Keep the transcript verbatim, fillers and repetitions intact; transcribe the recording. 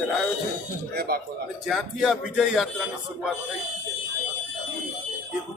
આવ્યો છે અને જ્યાંથી આ વિજય યાત્રાની શરૂઆત થઈ એ.